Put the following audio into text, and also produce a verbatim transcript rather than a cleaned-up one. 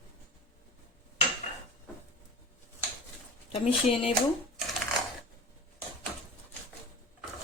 এটা মিশিয়ে নেব।